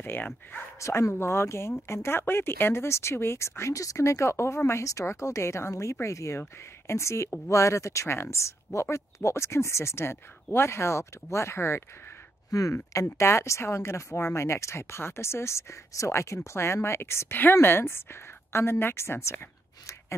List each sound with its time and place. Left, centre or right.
0.0 s speech: left
0.7 s speech: left
1.2 s speech: left
12.4 s speech: left
13.2 s speech: left